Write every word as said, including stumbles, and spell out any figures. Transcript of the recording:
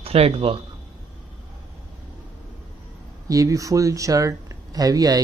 Thread work. ये भी full shirt heavy आएगी।